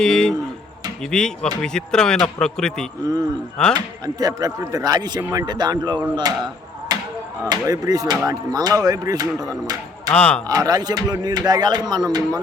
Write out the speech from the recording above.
ఇది ఒక విచిత్రమైన ప్రకృతి. అంతే ప్రకృతి. రాగి చెమ్ము అంటే దాంట్లో ఉన్న వైబ్రేషన్ అలాంటిది. మనలో వైబ్రేషన్ ఉంటుంది అన్నమాట. ఆ రాగి చెంబులో నీళ్ళు తాగాలకి మనం.